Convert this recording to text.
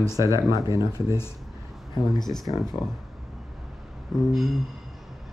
So that might be enough of this. How long is this going for?